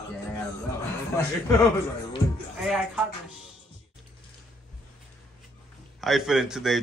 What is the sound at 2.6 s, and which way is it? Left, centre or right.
Speech, centre.